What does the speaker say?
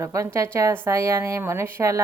प्रपंचाच्या साहाय्याने मनुष्याला.